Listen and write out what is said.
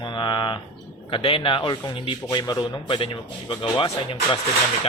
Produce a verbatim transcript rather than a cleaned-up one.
Mga kadena, or kung hindi po kayo marunong, pwede nyo pong ipagawa sa inyong trusted na mechanic.